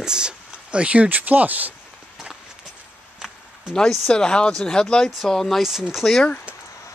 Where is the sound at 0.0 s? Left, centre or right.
Centre; by 1.7 s right.